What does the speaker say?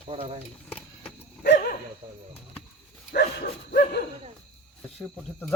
थोडा राहील. शेपूट इथं.